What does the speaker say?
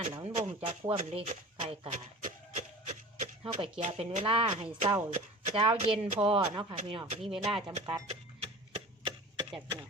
แล้วมันบ่รู้จักความเด้ไก่กา เฮาก็เกลี่ยเป็นเวลาให้เช้าเช้าเย็นพอเนาะค่ะพี่น้องมีเวลาจำกัด จ้ะพี่น้อง